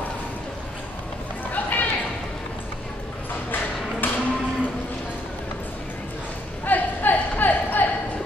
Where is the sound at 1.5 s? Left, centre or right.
Left.